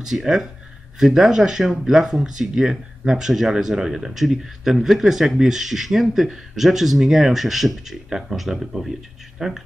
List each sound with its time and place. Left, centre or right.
0.0 s speech: centre